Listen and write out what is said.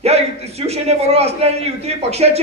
या शिवसेनेबरोबर असणाऱ्या युती पक्षाचे.